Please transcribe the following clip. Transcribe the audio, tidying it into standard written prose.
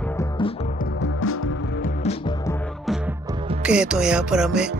तो यहाँ पर हमें।